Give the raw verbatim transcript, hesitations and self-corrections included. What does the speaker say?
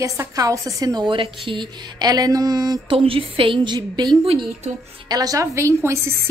Essa calça cenoura aqui, ela é num tom de Fendi bem bonito. Ela já vem com esse